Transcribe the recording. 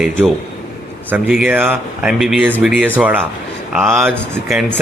લેજો. સમજી ગયા? એમબીબીએસ બીડીએસ વાળા, આ કેન્સર.